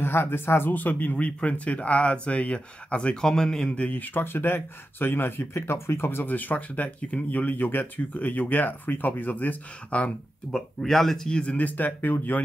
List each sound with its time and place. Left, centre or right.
0.0 s speech: left
0.7 s speech: left
3.2 s speech: centre
3.6 s speech: left
3.9 s speech: left
4.2 s speech: left
6.2 s speech: left
9.8 s speech: left
10.5 s speech: centre
11.2 s speech: left
11.5 s speech: left